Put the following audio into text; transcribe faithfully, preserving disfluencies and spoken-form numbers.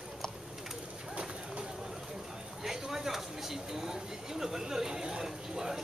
Ya hitung aja langsung di situ. Ini udah bener ini cuma dua.